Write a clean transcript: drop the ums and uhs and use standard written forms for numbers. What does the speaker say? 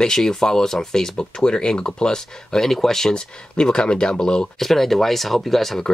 Make sure you follow us on Facebook, Twitter, and Google Plus. Or any questions, leave a comment down below. It's been iDevice. I hope you guys have a great